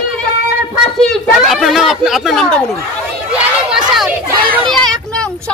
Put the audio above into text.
আপনার নামটা বলুন। 1 নং।